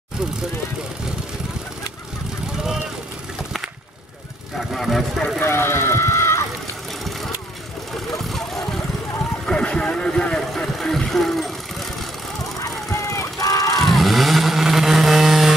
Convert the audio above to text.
Tak máme odstartováno. Košer.